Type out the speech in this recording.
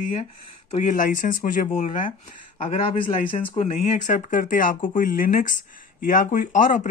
है। तो ये लाइसेंस मुझे बोल रहा है। अगर आप इस लाइसेंस को नहीं एक्सेप्ट करते, आपको कोई लिनक्स या कोई और।